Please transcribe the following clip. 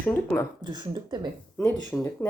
Düşündük mü? Düşündük tabii. Ne düşündük? Ne?